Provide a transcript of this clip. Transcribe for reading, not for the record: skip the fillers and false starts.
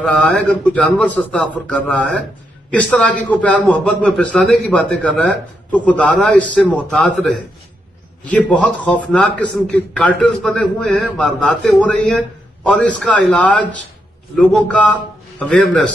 रहा है, अगर कोई जानवर सस्ता ऑफर कर रहा है, इस तरह की कोई प्यार मोहब्बत में फिसलाने की बातें कर रहा है, तो खुदारा इससे मोहतात रहे। ये बहुत खौफनाक किस्म के कार्टेल्स बने हुए हैं, वारदातें हो रही हैं और इसका इलाज लोगों का अवेयरनेस।